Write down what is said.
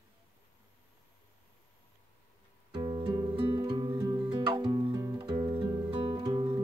(no speech)